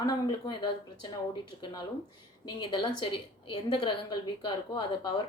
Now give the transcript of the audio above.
ஆனவங்களுக்கும் ஏதாவது பிரச்சனை ஓடிட்டுருக்குனாலும் நீங்கள் இதெல்லாம் சரி, எந்த கிரகங்கள் வீக்காக இருக்கோ அதை பவர்.